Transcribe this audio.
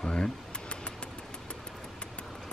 Right.